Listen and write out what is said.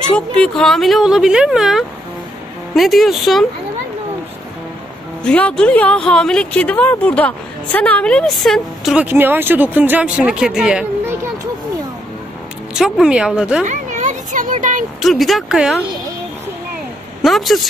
Çok büyük, hamile olabilir mi? Ne diyorsun? Anne bak ne olmuş. Rüya dur ya, hamile kedi var burada. Sen hamile misin? Dur bakayım, yavaşça dokunacağım şimdi kediye. Yanındayken çok miyavladı. Çok mu miyavladı? Anne hadi çamurdan. Dur bir dakika ya. Bir şeyler yapalım. Ne yapacağız?